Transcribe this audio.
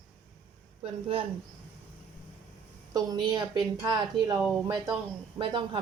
เพื่อนๆ ตรงนี้เป็นผ้าที่เราไม่ต้องทำ